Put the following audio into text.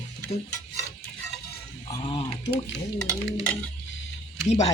Betul. Ah, tu okey. Ni bahaya.